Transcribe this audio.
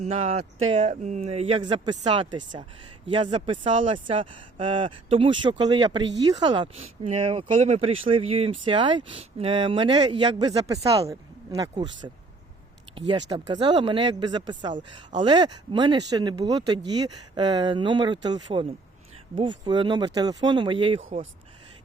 На те, як записатися. Я записалася, тому що коли я приїхала, коли ми прийшли в UMCI, мене якби записали на курси. Я ж там казала, мене якби записали. Але в мене ще не було тоді номеру телефону. Був номер телефону моєї host.